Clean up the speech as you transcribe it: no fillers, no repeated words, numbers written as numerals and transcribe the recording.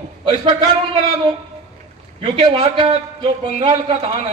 और इस पर कानून बना दो, क्योंकि वहां का जो बंगाल का धान है।